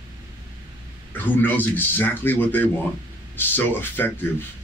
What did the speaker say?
Who knows exactly what they want, so effective.